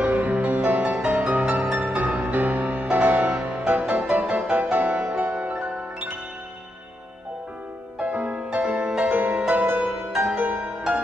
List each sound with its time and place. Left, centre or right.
0.0 s music: right
8.0 s music: right